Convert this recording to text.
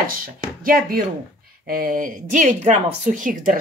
Дальше я беру 9 граммов сухих дрожжей.